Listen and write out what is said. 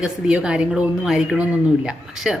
സ്ഥിതിയോ കാര്യങ്ങളോ ഒന്നും ആയിരിക്കണമെന്നൊന്നുമില്ല. പക്ഷെ